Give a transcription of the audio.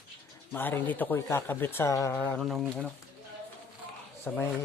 Maaring dito ko ikakabit sa ano ng ano sa may.